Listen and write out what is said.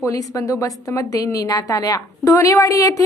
Police बंदोबस्तमध्ये नेण्यात आल्या. ढोणेवाडी येथे.